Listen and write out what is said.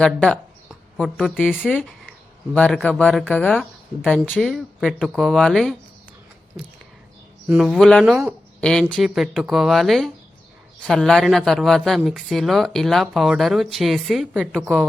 గడ్డ పొట్టు తీసి బరక బరకగా దంచి పెట్టుకోవాలి. నువ్వులను వేయించి పెట్టుకోవాలి. చల్లారిన తర్వాత మిక్సీలో ఇలా పౌడరు చేసి పెట్టుకోవాలి.